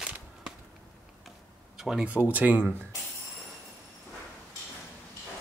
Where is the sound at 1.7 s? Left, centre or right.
Centre.